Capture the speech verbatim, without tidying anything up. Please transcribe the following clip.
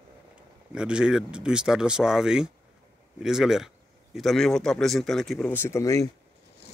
Né, do jeito do estado da sua ave aí. Beleza, galera? E também eu vou estar apresentando aqui pra você também.